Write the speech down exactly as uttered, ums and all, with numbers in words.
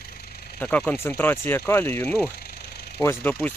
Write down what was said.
Така концентрація калію, ну, ось, допустимо,